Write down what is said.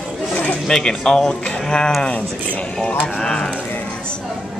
Making all kinds of gains. All kinds.